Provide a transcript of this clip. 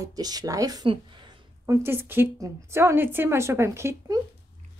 Das Schleifen und das Kitten. So, und jetzt sind wir schon beim Kitten.